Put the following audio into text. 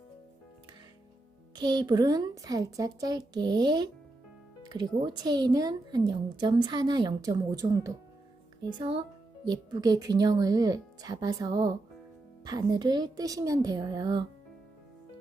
케이블은 살짝 짧게, 그리고 체인은 한 0.4나 0.5 정도. 그래서 예쁘게 균형을 잡아서 바늘을 뜨시면 되어요.